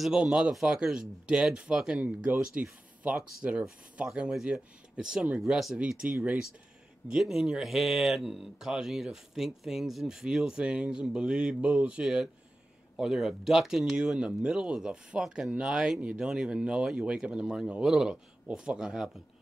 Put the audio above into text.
Motherfuckers, dead fucking ghosty fucks that are fucking with you. It's some regressive ET race getting in your head and causing you to think things and feel things and believe bullshit. Or they're abducting you in the middle of the fucking night and you don't even know it. You wake up in the morning and go, what fucking happened?